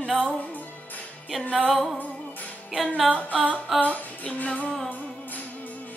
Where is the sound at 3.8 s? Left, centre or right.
Left.